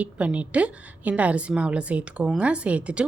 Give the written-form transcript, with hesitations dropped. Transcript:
பண்ணிவிட்டு இந்த அரிசி மாவில் சேர்த்துக்கோங்க. சேர்த்துட்டு